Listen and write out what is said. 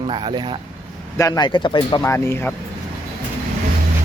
หนาเลยฮะ ด้านในก็จะเป็นประมาณนี้ครับ